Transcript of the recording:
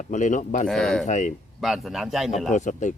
มาเลยเนาะบ้านสนามชัย บ้านสนามชัยนี่แหละ อำเภอสตึก